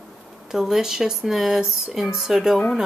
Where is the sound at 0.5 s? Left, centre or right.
Centre.